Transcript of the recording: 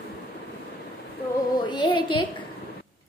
तो ये है केक।